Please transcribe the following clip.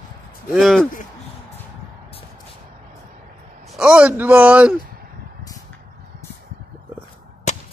Ja. Ott van!